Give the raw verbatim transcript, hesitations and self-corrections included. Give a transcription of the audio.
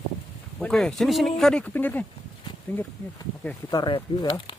Oke, sini sini Kadi ke pinggir nih. Pinggir, pinggir. Oke, kita review ya.